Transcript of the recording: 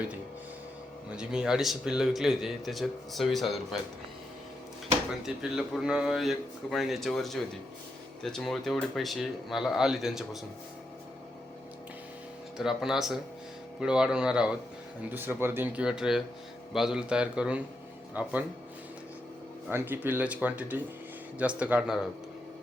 होती. म्हणजे मी 250 पिल्लं विकले होते त्याच्यात 26,000 रुपयात. पण ती पिल्लं पूर्ण एक महिन्याच्या वरची होती, त्याच्यामुळे तेवढे पैसे मला आले त्यांच्यापासून. तर आपण असं पुढं वाढवणार आहोत आणि दुसरं परत इन्क्युबेटर बाजूला तयार करून आपण आणखी पिल्लाची क्वांटिटी जास्त काढणार आहोत.